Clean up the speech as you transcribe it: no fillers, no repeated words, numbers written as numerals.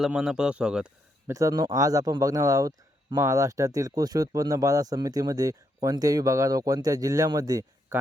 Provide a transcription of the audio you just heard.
मनपूर्वक स्वागत. मित्रांनो, आज आपण बघणार आहोत महाराष्ट्रातील कृषी उत्पन्न बाजार समितीमध्ये कोणत्या विभागात व कोणत्या जिल्ह्यामध्ये.